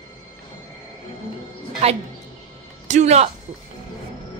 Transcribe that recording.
I do not.